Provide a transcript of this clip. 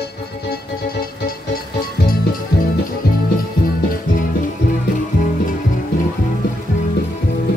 (no speech)